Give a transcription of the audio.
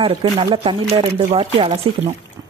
இருக்குது. நல்லா தண்ணியில் 2 வாட்டி அலசிக்கணும்.